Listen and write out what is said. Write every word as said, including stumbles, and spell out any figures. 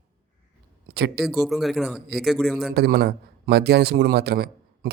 చెట్టే గోపురం కలిగిన ఏకైక గుడి ఉందంటే అది మన మద్ది ఆంజనేయ స్వామి గుడి మాత్రమే.